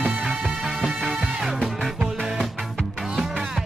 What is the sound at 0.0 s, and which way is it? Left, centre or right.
Music, centre.